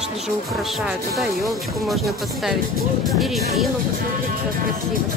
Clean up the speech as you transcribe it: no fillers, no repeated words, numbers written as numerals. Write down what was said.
Же украшают. Туда елочку можно поставить и рябину. Посмотрите, как красиво.